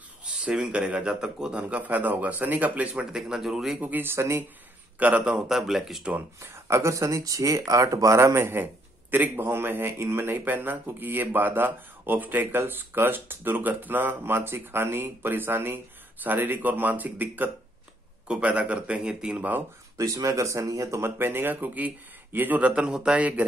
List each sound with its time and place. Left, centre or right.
0.2 s a man's voice: centre
3.7 s a man's voice: right
5.5 s speech: centre
6.4 s a man's voice: right; by 19.4 s centre
20.0 s speech: right
21.0 s speech: right; by 23.2 s centre